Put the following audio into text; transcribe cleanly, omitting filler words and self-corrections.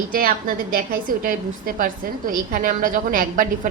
এইটাই আপনাদের দেখাইছি, ওইটাই বুঝতে পারছেন। তো এখানে আমরা যখন একবার।